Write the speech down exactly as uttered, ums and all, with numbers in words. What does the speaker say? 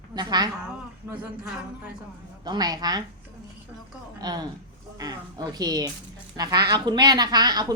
นะคะ นวดส้นเท้าใต้ส้นเท้า ตรงไหนคะ ตรงนี้แล้วก็ เออ อ่ะโอเคนะคะ เอาคุณแม่นะคะ เอาคุณ